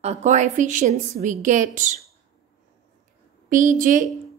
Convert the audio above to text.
coefficients, we get Pj.